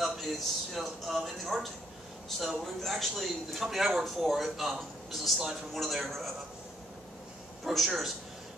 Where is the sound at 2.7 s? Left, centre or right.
Centre.